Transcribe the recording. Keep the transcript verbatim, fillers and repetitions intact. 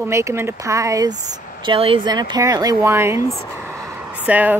Make them into pies, jellies, and apparently wines. So.